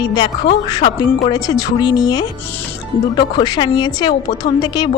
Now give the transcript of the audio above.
দেখো শপিং করেছে ঝুড়ি নিয়ে, দুটো খোসা নিয়েছে। ও প্রথম থেকেই।